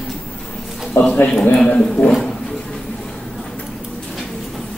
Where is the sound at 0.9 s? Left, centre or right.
Left.